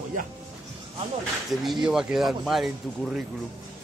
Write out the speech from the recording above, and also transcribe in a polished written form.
Este vídeo va a quedar mal en tu currículum.